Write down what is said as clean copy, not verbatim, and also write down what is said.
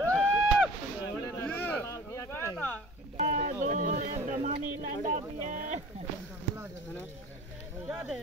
دمانی لیندا پیا۔